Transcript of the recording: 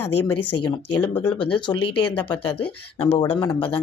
அதே மாதிரி செய்யணும். எலும்புகள் வந்து சொல்லிகிட்டே இருந்தால் பத்தாது, நம்ம உடம்ப நம்ம தான்.